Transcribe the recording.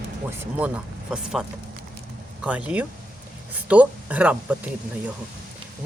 Ось монофосфат калію, 100 грам потрібно його.